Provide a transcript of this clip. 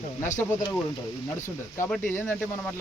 నష్టపోతారు కూడా ఉంటారు, ఇది నడుస్తుంటుంది. కాబట్టి ఏంటంటే మనం అట్లా.